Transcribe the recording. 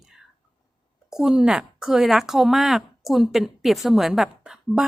คุณน่ะเคยรักเขามาก คุณเป็นเปรียบเสมือนแบบบ้